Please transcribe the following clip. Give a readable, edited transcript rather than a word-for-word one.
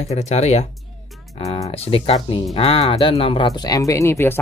Kita cari ya. Nah, SD card nih. Nah, ada 600 MB nih file.